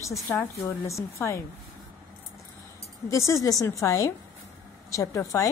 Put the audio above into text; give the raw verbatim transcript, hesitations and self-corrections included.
Let's start your lesson five. This is lesson five, chapter five.